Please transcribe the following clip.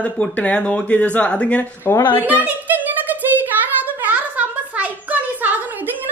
അത് പൊട്ടണ ഞാൻ നോക്കിയ ദിവസം അതിങ്ങനെ ഓണാക്കി. ഇങ്ങനൊക്കെ ചെയ്യും. കാരണം അത് വേറെ സംഭവം സൈക്കോണ് ഈ സാധനം. ഇതിങ്ങനെ.